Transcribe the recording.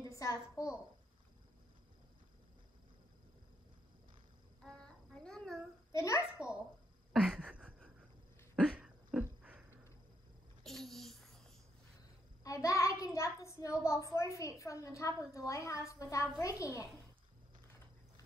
The South Pole? I don't know. The North Pole. I bet I can drop the snowball 4 feet from the top of the White House without breaking it.